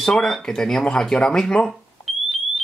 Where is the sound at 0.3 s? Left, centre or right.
Centre.